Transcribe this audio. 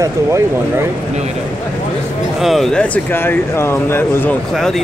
Got the white one, right? No, I don't. Oh, that's a guy that was on Cloudy